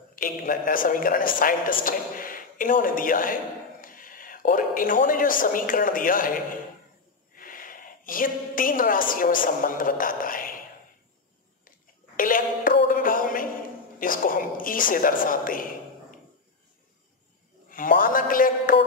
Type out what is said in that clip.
एक नया समीकरण है, साइंटिस्ट है, इन्होंने दिया है। और इन्होंने जो समीकरण दिया है ये तीन राशियों में संबंध बताता है। इलेक्ट्रोड विभव में, जिसको हम ई से दर्शाते हैं, मानक इलेक्ट्रोड।